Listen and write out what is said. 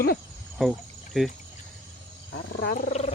हो हे.